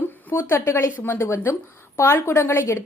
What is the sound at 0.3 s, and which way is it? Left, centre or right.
A woman's voice, left.